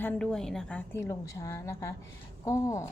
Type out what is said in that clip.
ท่านด้วยนะคะที่ลงช้านะคะ ก็